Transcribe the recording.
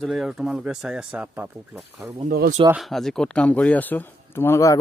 আৰু তোমালোকে চাই আছা পাপু ভ্লগ। আৰু বন্ধুসকল, চোৱা আজি ক'ত কাম কৰি আছোঁ তোমালোকৰ আগত।